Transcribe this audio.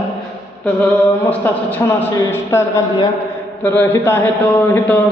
तर मस्त असं छान अशी स्टाईल घातली आहे. तर हिथं आहे तो हिथं.